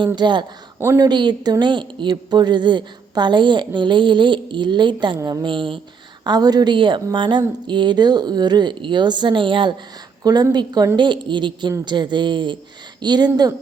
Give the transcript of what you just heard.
என்றால் உன்னுடைய துணை இப்பொழுது பழைய நிலையிலே இல்லை தங்கமே. அவருடைய மனம் ஏதோ ஒரு யோசனையால் குழம்பிக்கொண்டே இருக்கின்றது. இருந்தும்.